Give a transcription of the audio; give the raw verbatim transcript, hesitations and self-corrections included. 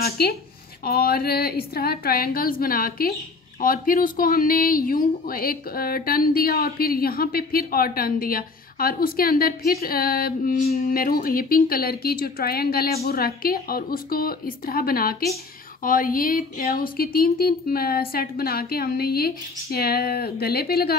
के और इस तरह ट्रायंगल्स बना के और फिर उसको हमने यूं एक टर्न दिया और फिर यहाँ पे फिर और टर्न दिया और उसके अंदर फिर मेरून ये पिंक कलर की जो ट्रायंगल है वो रख के और उसको इस तरह बना के और ये उसकी तीन तीन सेट बना के हमने ये गले पे लगा।